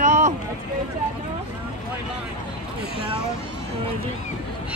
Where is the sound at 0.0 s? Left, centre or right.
Right.